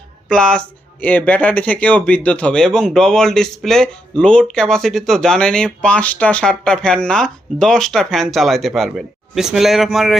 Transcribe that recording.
Plus এ battery থেকেও বিদ্যুৎ হবে এবং double display, load capacity তো জানেনই, 5টা 7টা ফ্যান না, 10টা ফ্যান চালাইতে পারবেন। বিসমিল্লাহির রহমানির।